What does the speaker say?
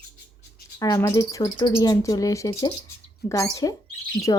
আর আমাদের ছোট্ট রিয়ান চলে এসেছে গাছে জল।